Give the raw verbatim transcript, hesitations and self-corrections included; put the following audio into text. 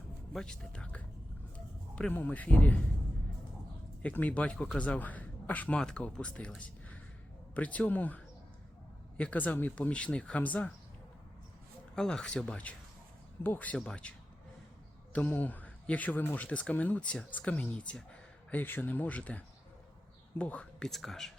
Бачите так. В прямому ефірі, як мій батько казав, аж матка опустилась. При цьому, як казав мій помічник Хамза, Аллах все бачить, Бог все бачить. Тому, якщо ви можете скаменуться, скаменіться, а якщо не можете, Бог підскаже.